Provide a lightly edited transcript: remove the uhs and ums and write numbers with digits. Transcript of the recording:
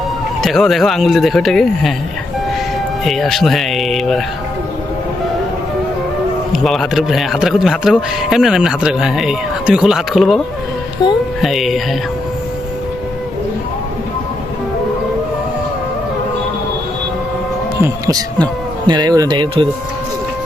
দেখো দেখো, আঙ্গুল দিয়ে দেখো এটাকে। হ্যাঁ, এই আসুন। হ্যাঁ, এইবার বাবার হাতের উপরে, হ্যাঁ, হাত রাখো, তুমি হাত রাখো, এমনি না, এমনি হাত রাখো। হ্যাঁ, এই তুমি খোলো, হাত খোলো বাবা। হ্যাঁ, এই, হ্যাঁ। হুম, না, ওটা ঢুকে দাও।